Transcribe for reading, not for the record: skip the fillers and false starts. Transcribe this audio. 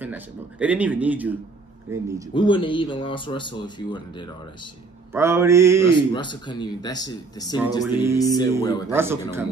That shit, bro. They didn't even need you. They didn't need you. We wouldn't have even lost Russell if you wouldn't have did all that shit. Brody. Russell couldn't even. That shit. The city just didn't even sit well with Russell can come.